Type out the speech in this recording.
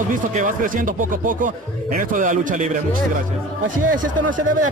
Visto que vas creciendo poco a poco en esto de la lucha libre. Muchas gracias. Así es, esto no se debe de